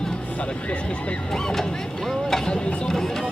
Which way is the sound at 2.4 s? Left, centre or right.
Left.